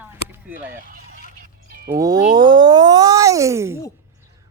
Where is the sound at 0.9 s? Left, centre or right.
Right.